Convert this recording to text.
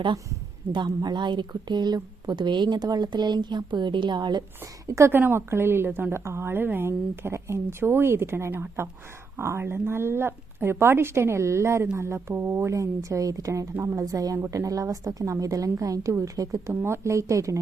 നമ്മളായിരിക്കുട്ടികളും പൊതുവേ ഇങ്ങനത്തെ വെള്ളത്തിലെല്ലാം ഞാൻ പേടിയില്ല. ആള് ഇക്കക്കനെ മക്കളിലില്ലതുകൊണ്ട് ആള് ഭയങ്കര എൻജോയ് ചെയ്തിട്ടുണ്ടായിരുന്നു കേട്ടോ. ആള് നല്ല ഒരുപാട് ഇഷ്ടമാണ്. എല്ലാവരും നല്ല പോലെ എൻജോയ് ചെയ്തിട്ടുണ്ടായിരുന്നു. നമ്മളെ സയ്യാൻകുട്ടന്റെ എല്ലാ അവസ്ഥയൊക്കെ നമ്മൾ ഇതെല്ലാം കഴിഞ്ഞിട്ട് വീട്ടിലേക്ക് എത്തുമ്പോൾ ലേറ്റ് ആയിട്ടുണ്ട്.